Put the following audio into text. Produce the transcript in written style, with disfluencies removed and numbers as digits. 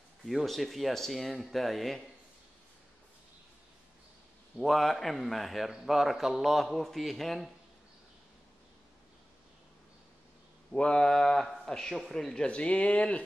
يوسف ياسين تايه وأم ماهر، بارك الله فيهن. والشكر الجزيل.